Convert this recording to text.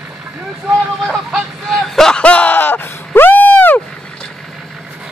Şu arabaya baksana. Woo!